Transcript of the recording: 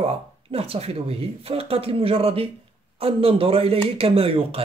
نحتفظ به فقط لمجرد أن ننظر إليه كما يقال.